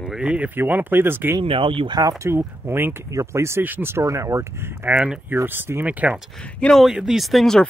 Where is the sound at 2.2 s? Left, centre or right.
Right.